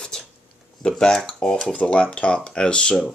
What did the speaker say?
The back off of the laptop as so.